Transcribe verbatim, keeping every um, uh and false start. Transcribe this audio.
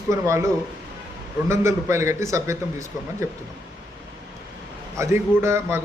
తీసుకొని వాళ్ళు రెండు వందల రూపాయలు కట్టి సభ్యత్వం తీసుకోమని చెప్తున్నాం. అది కూడా మాకు.